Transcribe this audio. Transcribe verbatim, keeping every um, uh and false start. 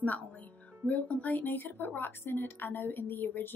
My only real complaint. Now you could have put rocks in it. I know in the original